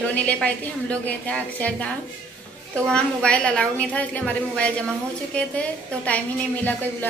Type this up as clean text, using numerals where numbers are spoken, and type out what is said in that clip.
नहीं ले पाई थी। हम लोग गए थे अक्षरधाम, तो वहाँ मोबाइल अलाउड नहीं था, इसलिए हमारे मोबाइल जमा हो चुके थे, तो टाइम ही नहीं मिला कोई।